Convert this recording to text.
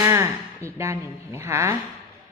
อีกด้านหนึ่งเห็นไหมคะ